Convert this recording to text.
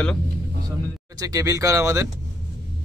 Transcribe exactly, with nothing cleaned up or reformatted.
হচ্ছে কেবিল কার আমাদের।